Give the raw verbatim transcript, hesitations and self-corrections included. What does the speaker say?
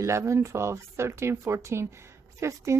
eleven, twelve, thirteen, fourteen, fifteen,